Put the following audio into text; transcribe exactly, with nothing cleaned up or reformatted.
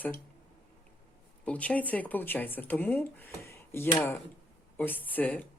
Получається, як получається. Тому я ось це.